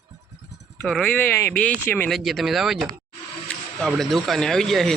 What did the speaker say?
તો રોઈ દઈ અહીં બે છીએ અમે નજીએ, તમે જાવ જો. તો આપણે દુકાને આવી ગયા છીએ.